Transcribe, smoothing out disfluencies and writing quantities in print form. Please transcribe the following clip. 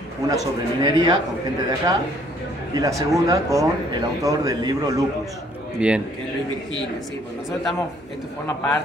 Una sobre minería con gente de acá y la segunda con el autor del libro Lupus. Bien. Que es Luis Virgilio, sí, porque nosotros estamos, esto forma parte.